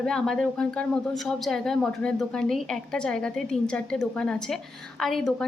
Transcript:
আমাদের ওখানকার মতন সব জায়গায় মটনের দোকান নেই, একটা জায়গাতে 3-4টে দোকান আছে। আর এই দোকান।